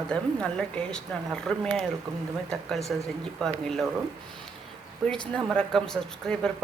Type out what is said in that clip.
நல்ல டேஸ்ட், நல்லா அருமையாக இருக்கும். இந்த மாதிரி தக்காளி சாதம் செஞ்சு பாருங்கள் எல்லோரும். பிடிச்சிருந்தா மறக்காம சப்ஸ்கிரைபர்.